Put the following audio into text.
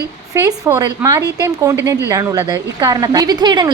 Face 4-ൽ maritime കോണ്ടിനെന്റിലാണുള്ളത്. ഇക്കാരണത്താൽ വിവിധയിടങ്ങളിൽ.